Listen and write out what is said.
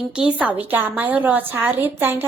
กี้สาวิกาไม่รอช้ารีบแจ้ง